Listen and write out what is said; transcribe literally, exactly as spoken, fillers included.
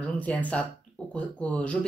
Ajunge în sat cu, cu.